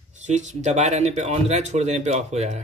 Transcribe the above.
Switch दबाए रहने पे ऑन हो रहा है, छोड़ देने पे ऑफ हो जा रहा है।